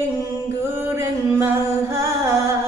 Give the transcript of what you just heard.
Good in my life.